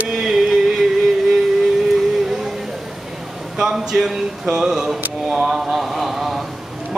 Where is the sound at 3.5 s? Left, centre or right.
Centre.